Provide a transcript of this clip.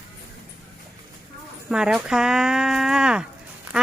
มาแล้วค่ะ